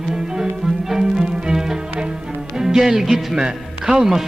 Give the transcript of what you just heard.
Gel gitme, kalma.